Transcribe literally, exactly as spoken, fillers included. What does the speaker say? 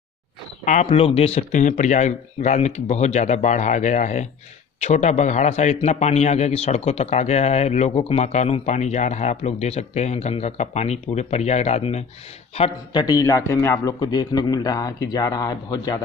आप लोग देख सकते हैं प्रयागराज में बहुत ज़्यादा बाढ़ आ गया है। छोटा बघाड़ा सा इतना पानी आ गया कि सड़कों तक आ गया है, लोगों के मकानों में पानी जा रहा है। आप लोग देख सकते हैं गंगा का पानी पूरे प्रयागराज में हर तटीय इलाके में आप लोग को देखने को मिल रहा है कि जा रहा है बहुत ज़्यादा।